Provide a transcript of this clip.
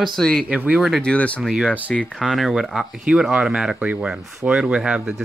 Obviously, if we were to do this in the UFC, Conor would automatically win. Floyd would have the